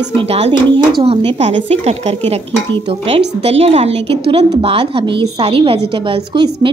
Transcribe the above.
इसमें डाल देनी है जो हमने पहले से कट करके रखी थी। तो फ्रेंड्स, दलिया डालने के तुरंत बाद हमें ये सारी वेजिटेबल्स को इसमें